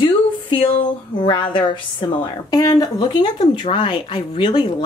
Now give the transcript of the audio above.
Do feel rather similar. And looking at them dry, I really